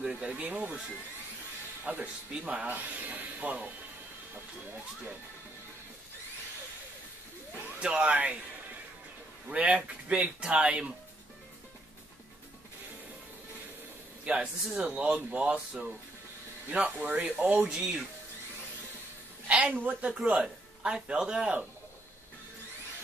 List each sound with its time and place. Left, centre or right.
0.0 s speech: centre
1.9 s speech: right
7.8 s speech: centre
9.5 s a man's voice: right
14.2 s a man's voice: centre
14.9 s a man's voice: right
16.7 s speech: right
19.4 s a sound: right
19.7 s speech: right
20.1 s a man's voice: centre